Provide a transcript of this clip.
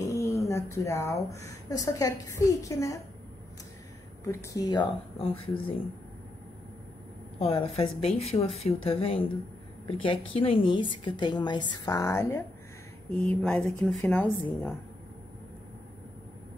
Natural. Eu só quero que fique, né? Porque, ó, ó o fiozinho. Ó, ela faz bem fio a fio, tá vendo? Porque é aqui no início que eu tenho mais falha e mais aqui no finalzinho, ó.